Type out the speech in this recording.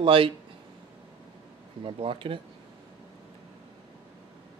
Light. Am I blocking it?